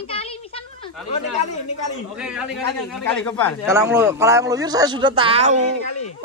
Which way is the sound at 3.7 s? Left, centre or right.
Centre.